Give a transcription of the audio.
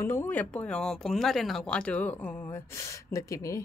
너무 예뻐요. 봄날에 나고 아주 느낌이.